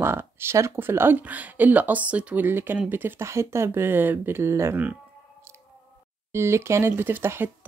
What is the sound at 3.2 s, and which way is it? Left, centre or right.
Speech, right.